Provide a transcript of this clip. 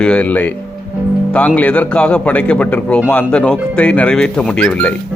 முடியவில்லை. தாங்கள் எதற்காக படைக்கப்பட்டிருக்கிறோமோ அந்த நோக்கத்தை நிறைவேற்ற முடியவில்லை.